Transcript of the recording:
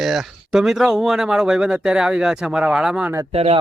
તો મિત્રો, હું અને મારો ભાઈબંધ અત્યારે આવી ગયા છે અમારા વાડામાં અને અત્યારે.